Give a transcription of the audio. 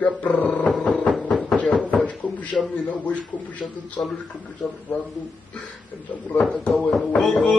Ya Jehovha Xikwembu xa mina, we Xikwembu xa tintswalo, Xikwembu xa rirhandzu, endla ku rhandza ka wena we.